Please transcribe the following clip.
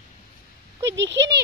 कोई दिख ही नहीं।